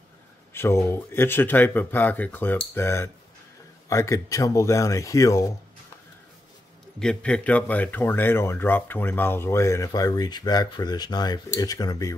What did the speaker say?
So it's a type of pocket clip that I could tumble down a hill, get picked up by a tornado and drop 20 miles away, and if I reach back for this knife, it's going to be